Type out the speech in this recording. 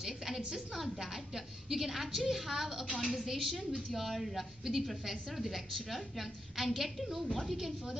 And it's just not that, you can actually have a conversation with the professor or the lecturer and get to know what you can further.